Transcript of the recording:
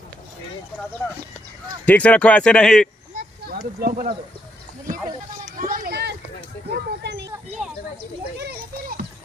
ठीक से रखो, ऐसे नहीं।